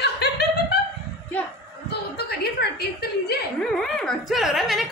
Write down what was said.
क्या? तो करिए, थोड़ा टेस्ट तो लीजिए। अच्छा लग रहा है। मैंने।